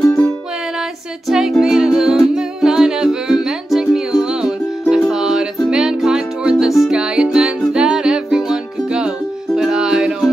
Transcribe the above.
When I said take me to the moon, I never meant take me alone. I thought if mankind toured the sky, it meant that everyone could go. But I don't.